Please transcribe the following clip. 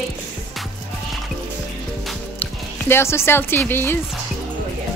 They also sell TVs.